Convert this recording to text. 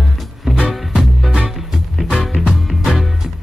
(no speech)